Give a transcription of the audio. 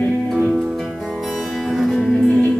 (no speech)